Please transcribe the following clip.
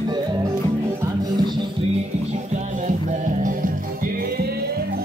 А ти лиш люби і чекай мене.